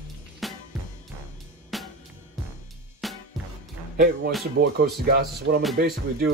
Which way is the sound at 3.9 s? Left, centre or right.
Right.